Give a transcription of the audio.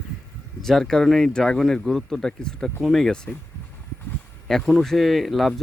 যার কারণে এই ড্রাগনের গুরুত্বটা কিছুটা কমে গেছে। এখনও সে লাভ।